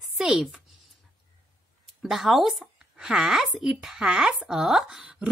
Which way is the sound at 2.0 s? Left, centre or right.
Centre.